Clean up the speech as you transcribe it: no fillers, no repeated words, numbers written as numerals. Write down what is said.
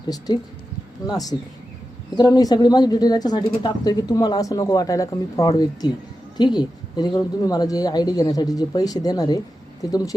District Nashik. मित्रांनो, ही सगळी माझी डिटेल याच्यासाठी मी टाकतोय की तुम्हाला असं नको वाटायला का मी फ्रॉड व्यक्ती आहे. ठीक आहे, जेणेकरून तुम्ही मला जे ID घेण्यासाठी जे पैसे देणार आहे ते तुमचे.